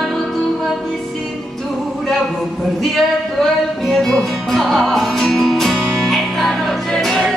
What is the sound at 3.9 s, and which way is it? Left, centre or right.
Music, centre.